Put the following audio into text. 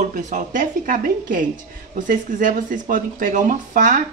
Pessoal, até ficar bem quente. Vocês quiserem, vocês podem pegar uma faca.